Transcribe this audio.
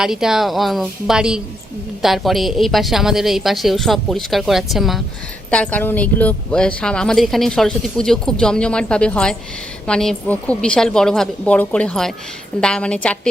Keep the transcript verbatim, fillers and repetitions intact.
বাড়িটা বাড়ি, তারপরে এই পাশে আমাদের এই পাশেও সব পরিষ্কার করাচ্ছে মা। তার কারণ এগুলো আমাদের এখানে সরস্বতী পুজো খুব জমজমাটভাবে হয়, মানে খুব বিশাল বড়োভাবে বড় করে হয়। দা মানে চারটে।